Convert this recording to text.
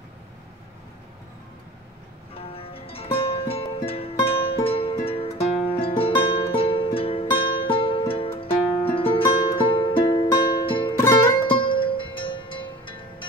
(no speech)